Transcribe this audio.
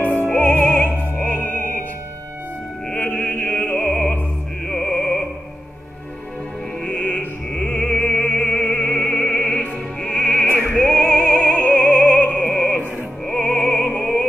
Солнца луч среди ненастья, и жизнь, и молодость.